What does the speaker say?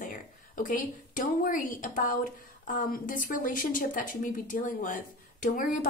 There, okay? Don't worry about this relationship that you may be dealing with. Don't worry about